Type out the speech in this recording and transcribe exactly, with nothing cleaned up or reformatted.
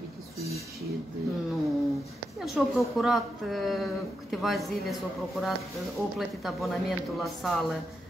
De suicid. Nu. El și-a procurat câteva zile, s-a procurat, o plătit abonamentul la sală.